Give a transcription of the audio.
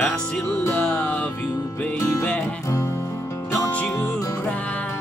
I still love you, baby. Don't you cry.